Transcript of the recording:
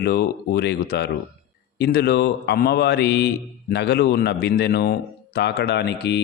ఊరేగుతారు. ఇందులో అమ్మవారి నగలు ఉన్న బిందెను తాకడానికి.